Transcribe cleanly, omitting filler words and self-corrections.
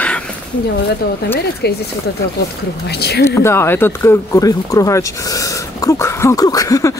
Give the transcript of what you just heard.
Не, вот это вот американское, и здесь вот этот вот кругач. Да, этот кругач. Круг.